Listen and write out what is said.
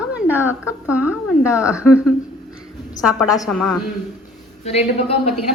பாவண்டா அக்கா, பாவண்டா. சாப்பாடாச்சாமா? ரெண்டு பக்கம் பார்த்தீங்கன்னா.